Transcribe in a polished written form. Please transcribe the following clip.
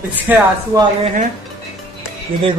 इसके आंसू आ गए हैं, ये देखो।